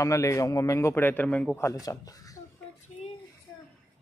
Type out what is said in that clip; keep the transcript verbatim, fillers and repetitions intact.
मैं ले जाऊंगा, मैंगो पड़े तेरे, मैंगो खा ले चल।